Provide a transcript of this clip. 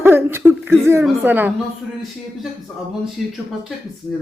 Çok kızıyorum Neyse, bana bak, sana. Bundan sonra öyle şey yapacak mısın? Ablanın şeyi çöp atacak mısın? Ya